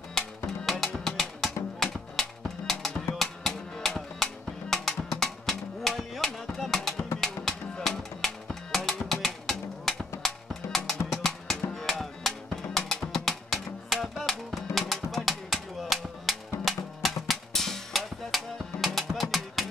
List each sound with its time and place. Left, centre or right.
0.7 s music: centre